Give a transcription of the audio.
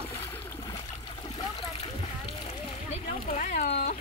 Đi đâu có lái à.